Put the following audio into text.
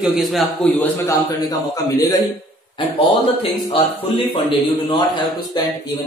क्योंकि इसमें आपको यूएस में काम करने का मौका मिलेगा ही। And all the things are fully funded, you do not have to spend even।